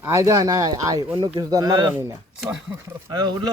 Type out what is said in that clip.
আয় দেয় না, আয় আয়, অন্য কিছু তো আর মারবানি না। উঠলো।